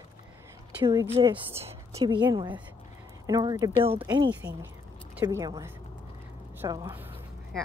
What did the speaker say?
to exist to begin with, in order to build anything to begin with. So, yeah.